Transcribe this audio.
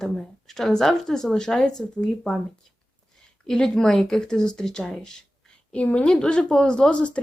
Що назавжди залишаються в твоїй пам'яті, і людьми, яких ти зустрічаєш. І мені дуже повезло.